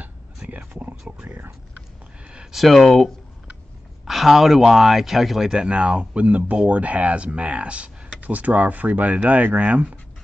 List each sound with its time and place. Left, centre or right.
0.5 s speech: right
2.5 s speech: centre
4.0 s speech: centre
5.5 s speech: centre